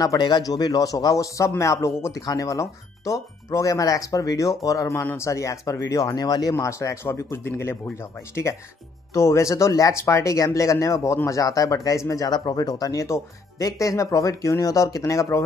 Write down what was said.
पड़ेगा, जो भी लॉस होगा वो सब मैं आप लोगों को दिखाने वाला हूँ। तो pro gamer x पर वीडियो और अरमान अंसारी एक्स पर वीडियो आने वाली है। मास्टर एक्स को अभी कुछ दिन के लिए भूल जाओ गाइस, ठीक है। तो वैसे तो let's party game play करने में बहुत मजा आता है, बट गाइस इसमें ज़्यादा प्रॉफिट होता नहीं है। तो देखते हैं इसमें प्रॉफिट क्यों नहीं होता और कितने का प्रॉफिट।